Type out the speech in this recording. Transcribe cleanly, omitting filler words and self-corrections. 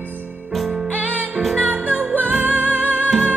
And not the words.